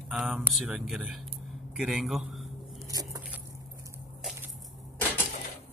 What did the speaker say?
See if I can get a good angle.